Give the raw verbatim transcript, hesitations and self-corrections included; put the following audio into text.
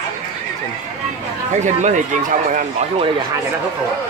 Kháng sinh mới thì truyền xong rồi anh bỏ xuống rồi, bây giờ hai chai nó thuốc rồi.